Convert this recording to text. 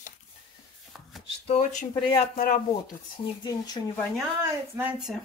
Что очень приятно работать. Нигде ничего не воняет, знаете.